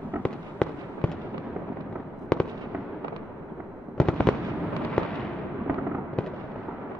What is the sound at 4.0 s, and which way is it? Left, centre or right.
Fireworks, centre.